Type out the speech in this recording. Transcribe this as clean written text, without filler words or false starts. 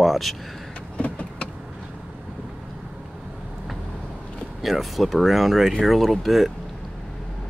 Watch. I'm gonna flip around right here a little bit.